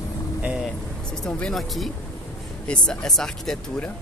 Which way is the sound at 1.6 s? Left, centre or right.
Centre.